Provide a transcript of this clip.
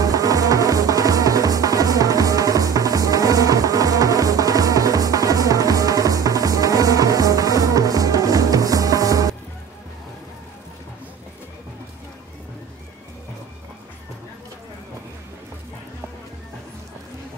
(no speech)